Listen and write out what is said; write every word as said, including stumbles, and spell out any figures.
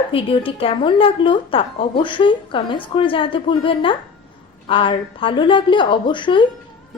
ভিডিওটি কেমন লাগলো তা অবশ্যই কমেন্টস করে জানাতে ভুলবেন না, আর ভালো লাগলে অবশ্যই।